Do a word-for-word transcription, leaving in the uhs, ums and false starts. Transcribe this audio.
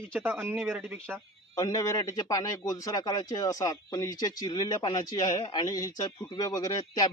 इच्छिता अन्य व्हेरायटीपेक्षा? अन्य व्हेरायटीचे पाने गोलसर आकाराचे असतात, पण हिचे चिरलेल्या पानाची आहे आणि हिचे फुटवे वगैरे त्या.